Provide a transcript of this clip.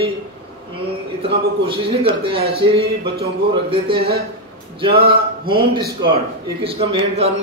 इतना वो कोशिश नहीं करते हैं, ऐसे ही बच्चों को रख देते हैं। या होम डिस्कार्ड, एक इसका मेन कारण।